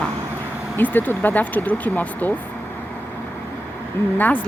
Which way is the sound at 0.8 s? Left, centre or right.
Left.